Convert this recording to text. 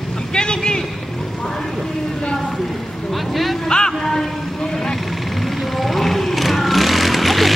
Em quedo aquí! Va!